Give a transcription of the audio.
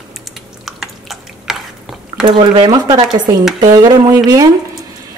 Revolvemos para que se integre muy bien.